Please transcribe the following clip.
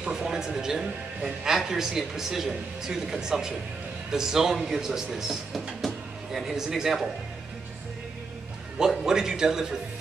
Performance in the gym and accuracy and precision to the consumption. The zone gives us this. And here's an example. What did you deadlift for?